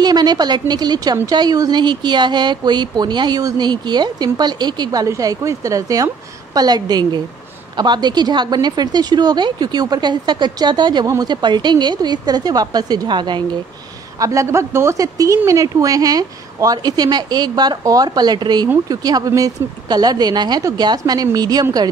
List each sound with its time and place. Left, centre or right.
0.0 s a woman's voice: right
5.0 s speech: right
6.5 s a woman's voice: right
14.2 s a woman's voice: right
15.0 s a woman's voice: right
18.9 s a woman's voice: right